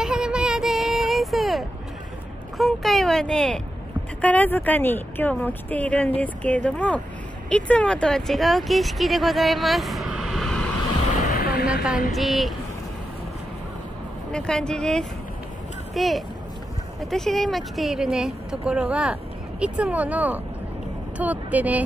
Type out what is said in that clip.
はるまやです。今回はね、宝塚に今日も来ているんですけれども、いつもとは違う景色でございます。こんな感じ。こんな感じです。で、私が今来ているね、ところは、いつもの通ってね、